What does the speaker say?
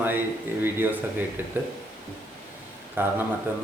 വീഡിയോസൊക്കെ ഇട്ടിട്ട്. കാരണം മറ്റൊന്നും.